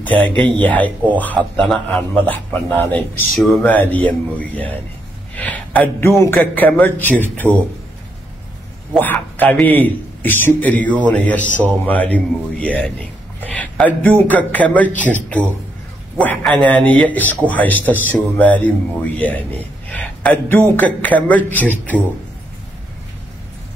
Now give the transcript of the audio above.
Taagan yahay oo haddana aan madax bannaanayn Soomaaliya mooyaane. Adduunka kama jirto wax qabiil isu eryoonaya Soomaali mooyaane. Adduunka kama jirto wax canaaniye isku haysta Soomaali mooyaane. Adduunka kama jirto.